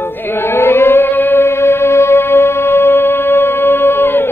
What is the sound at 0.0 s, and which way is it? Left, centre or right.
Chant, left.